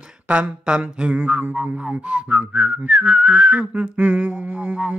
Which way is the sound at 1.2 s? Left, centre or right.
Right.